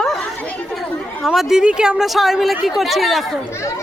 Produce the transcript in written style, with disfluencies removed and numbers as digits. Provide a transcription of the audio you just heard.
আমার দিদিকে আমরা সবাই মিলে কি করছি দেখো।